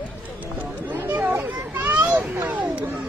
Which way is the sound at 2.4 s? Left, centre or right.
Right.